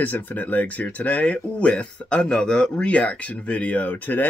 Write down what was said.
Is Infinite Legs here today with another reaction video. Today